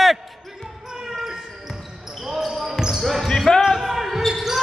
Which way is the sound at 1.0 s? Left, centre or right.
Centre.